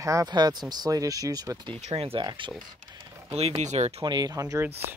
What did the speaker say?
I have had some slight issues with the transaxles. I believe these are 2800s.